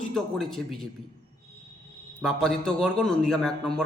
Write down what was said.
করেছে বিজেপি। বাপ্পাদিত্য গর্গ, নন্দীগ্রাম ১ নম্বর।